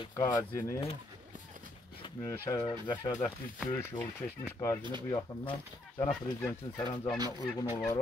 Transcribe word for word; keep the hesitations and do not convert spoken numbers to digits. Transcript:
Qazini, rəşadətli döyüş yolu keçmiş qazini bu yaxından cənab prezidentin sərəncamına uyğun olaraq.